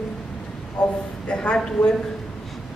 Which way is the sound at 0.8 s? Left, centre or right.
Left.